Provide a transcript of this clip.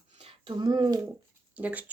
Тому, якщо